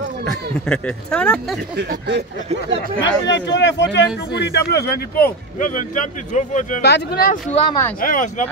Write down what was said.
Makunyatore foto yedu kurida munozondipo. Munozonditambidzo foto. But kune zuva manje. Aiwa, zvina.